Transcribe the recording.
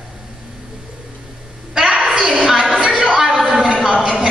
But I don't see any idols. There's no idols in Pentecost.